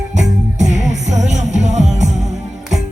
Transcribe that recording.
കോസലം കാണാൻ.